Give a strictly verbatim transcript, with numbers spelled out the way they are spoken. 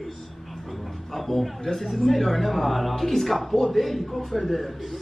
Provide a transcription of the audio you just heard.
Tá bom. Podia ter sido melhor, né, mano? O que que escapou dele? Qual que foi a ideia?